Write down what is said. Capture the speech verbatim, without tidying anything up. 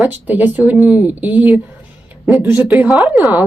Бачите, я сьогодні і не дуже то й гарна,